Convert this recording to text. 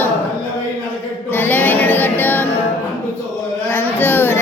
நல்லவை நடக்கட்டும். நல்லவை நடக்கட்டும். அன்பு சகோதரர். அன்பு.